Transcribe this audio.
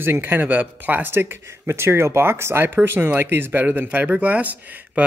Using kind of a plastic material box. I personally like these better than fiberglass, but